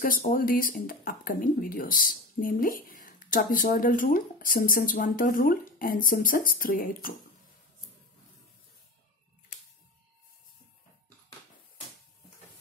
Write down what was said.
Discuss all these in the upcoming videos, namely trapezoidal rule, Simpson's 1/3 rule and Simpson's 3/8 rule.